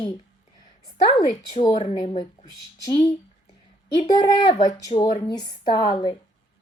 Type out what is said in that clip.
Стали чорними кущі, і дерева чорні стали.